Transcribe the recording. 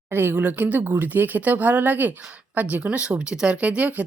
আর এগুলো কিন্তু গুড় দিয়ে খেতেও ভালো লাগে বা যে কোনো সবজি তরকারি দিয়েও খেতে।